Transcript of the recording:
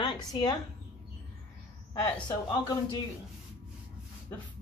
Max here. So I'll go and do the